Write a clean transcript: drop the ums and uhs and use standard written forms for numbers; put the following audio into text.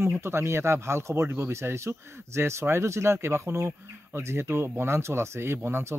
মুহূৰ্তত আমি এটা ভাল খবৰ দিব বিচাৰিছোঁ যে চৰাইদেউ জিলাৰ কেইবাখনো যিহেতু বনাঞ্চল আছে, এই বনাঞ্চল।